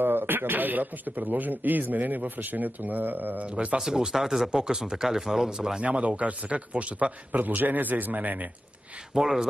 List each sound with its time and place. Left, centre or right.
0.0 s a man's voice: right
3.4 s speech: right
3.8 s speech: centre
5.8 s a man's voice: right
9.1 s speech: centre